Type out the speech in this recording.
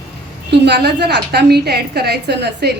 तुम्हाला जर आता मीठ ॲड करायचं नसेल.